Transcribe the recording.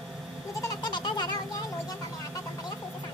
मुझे तो लगता है बैटर ज़्यादा हो गया है, लोइयाँ कम है, आटा कम पड़ेगा, फिर से।